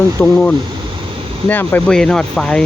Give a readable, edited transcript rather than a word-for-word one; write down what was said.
ตรงโน้น แนมไปบ่เห็นฮอดฝาย